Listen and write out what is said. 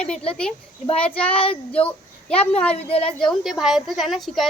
भेटलं ते बाहेरच्या या महाविद्यालयात जाऊन ते बाहेरचं त्यांना शिकायला.